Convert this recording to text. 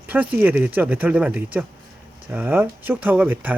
플라스틱이어야 되겠죠. 메탈 되면 안 되겠죠. 자, 쇼크 타워가 메탈.